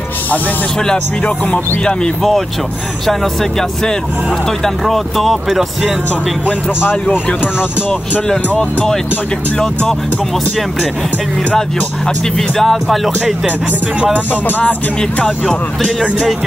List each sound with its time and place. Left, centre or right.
4.6 s speech: centre
8.3 s speech: centre
12.4 s speech: centre
14.3 s music: left
15.4 s speech: centre